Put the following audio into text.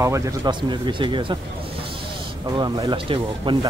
6 बजेर 10 मिनट गइसकेको छ। अब हामीलाई लास्टै भोक पनि।